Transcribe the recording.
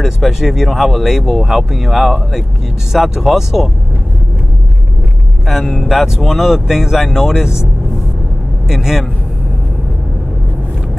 Especially if you don't have a label helping you out. Like, you just have to hustle. And that's one of the things I noticed in him.